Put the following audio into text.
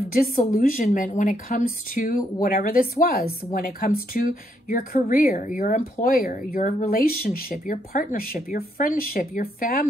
Disillusionment when it comes to whatever this was, when it comes to your career, your employer, your relationship, your partnership, your friendship, your family.